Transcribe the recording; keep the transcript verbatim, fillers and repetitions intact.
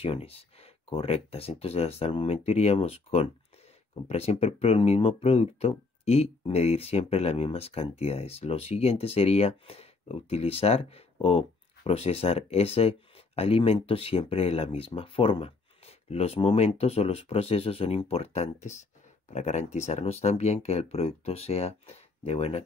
Correctas. Entonces, hasta el momento iríamos con comprar siempre el mismo producto y medir siempre las mismas cantidades. Lo siguiente sería utilizar o procesar ese alimento siempre de la misma forma. Los momentos o los procesos son importantes para garantizarnos también que el producto sea de buena